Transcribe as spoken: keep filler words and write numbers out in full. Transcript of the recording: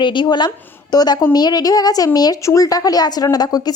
Ready হলাম। তো দেখো মেয়ে রেডি হয়ে গেছে, মেয়ের চুলটা খালি আঁচড়ানো দেখো কি।